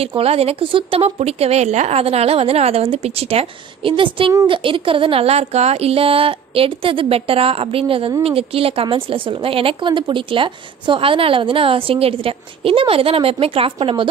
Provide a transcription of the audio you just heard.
இருக்கும்ல, அது எனக்கு சுத்தமாக பிடிக்கவே இல்லை. அதனால் வந்து நான் அதை வந்து பிச்சிட்டேன். இந்த ஸ்ட்ரிங் இருக்கிறது நல்லா இருக்கா இல்லை எடுத்தது பெட்டரா அப்படின்றத வந்து நீங்கள் கீழே கமெண்ட்ஸில் சொல்லுங்கள். எனக்கு வந்து பிடிக்கல. ஸோ அதனால் வந்து நான் ஸ்ட்ரிங் எடுத்துட்டேன். இந்த மாதிரி தான் நம்ம எப்பவுமே கிராஃப்ட் பண்ணும்போது.